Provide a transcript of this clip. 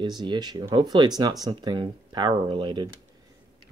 Is the issue. Hopefully it's not something power related.